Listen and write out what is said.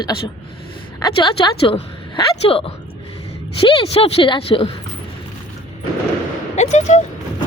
আসো, আছো আছো আছো আছো, শেষ, সব শেষ, আসো। আচ্ছা আচ্ছা।